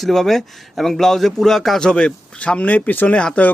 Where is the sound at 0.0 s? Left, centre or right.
Centre.